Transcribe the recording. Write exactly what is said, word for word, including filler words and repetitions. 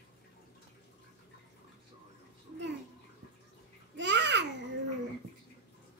No.